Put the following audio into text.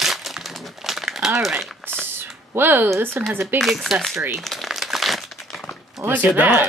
All right. Whoa, this one has a big accessory. Look at that.